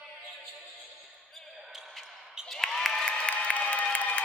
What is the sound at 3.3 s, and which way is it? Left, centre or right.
Applause, left.